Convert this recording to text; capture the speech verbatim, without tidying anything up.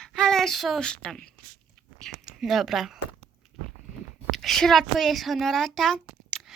Ale cóż tam. Dobra. W środku jest Honorata.